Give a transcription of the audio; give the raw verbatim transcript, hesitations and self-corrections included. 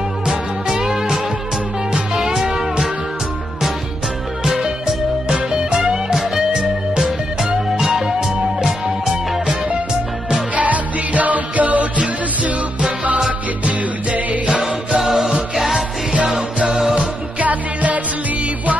Kathy, don't go to the supermarket today. Don't go, Kathy, don't go. Kathy, let's leave.